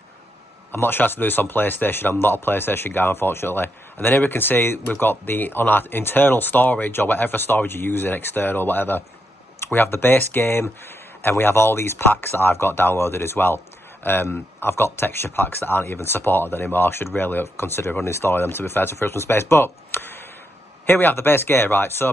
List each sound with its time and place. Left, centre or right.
0.7 s speech: left
18.3 s speech: left